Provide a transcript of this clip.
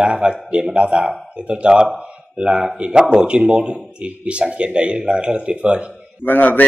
Và để mà đào tạo thì tôi cho là cái góc độ chuyên môn thì cái sáng kiến đấy là rất là tuyệt vời. Vâng, về.